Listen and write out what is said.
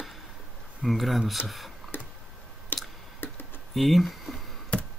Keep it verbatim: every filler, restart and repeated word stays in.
градусов. И